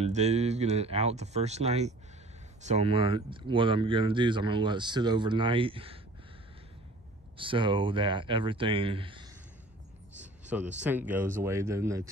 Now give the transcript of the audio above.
Digging it out the first night. So what I'm gonna do is I'm gonna let it sit overnight so that everything, so the scent goes away, then the